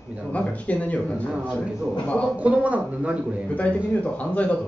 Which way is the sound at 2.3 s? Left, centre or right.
Centre.